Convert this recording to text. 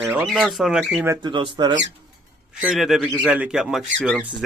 Ondan sonra kıymetli dostlarım, şöyle de bir güzellik yapmak istiyorum size.